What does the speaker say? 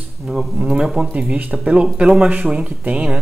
No meu ponto de vista, pelo machuim que tem, né?